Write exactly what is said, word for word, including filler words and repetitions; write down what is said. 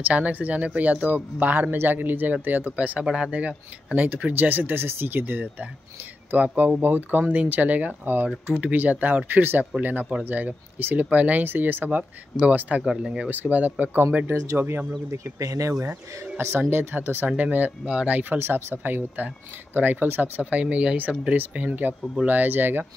अचानक से जाने पर या तो बाहर में जाके लीजिएगा तो या तो पैसा बढ़ा देगा, नहीं तो फिर जैसे तैसे सी के दे देता है, तो आपका वो बहुत कम दिन चलेगा और टूट भी जाता है और फिर से आपको लेना पड़ जाएगा। इसीलिए पहले ही से ये सब आप व्यवस्था कर लेंगे। उसके बाद आपका कॉम्बैट ड्रेस जो अभी हम लोग देखिए पहने हुए हैं, आज संडे था तो संडे में राइफल साफ़ सफाई होता है, तो राइफल साफ़ सफाई में यही सब ड्रेस पहन के आपको बुलाया जाएगा।